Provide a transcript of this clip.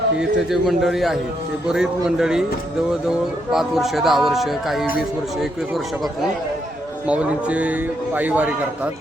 की इथे जे मंडळी आहेत ते बरीच मंडळी जवळजवळ 5 वर्ष, 10 वर्ष, काही 20 वर्ष, 21 वर्षापासून माऊलींची पायीवारी करतात.